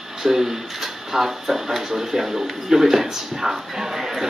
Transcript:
所以他在我们班的时候就非常有名，又会弹吉他。